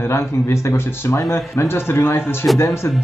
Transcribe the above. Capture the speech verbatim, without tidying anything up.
Ranking, więc tego się trzymajmy. Manchester United siedemset.